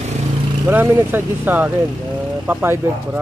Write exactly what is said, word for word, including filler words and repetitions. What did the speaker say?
Marami nagsuggest sa akin, uh, pa-fiber ko.